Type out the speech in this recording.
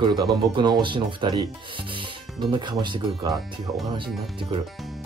くるか、まあ、僕の推しの2人、どんだけかましてくるかっていうお話になってくる。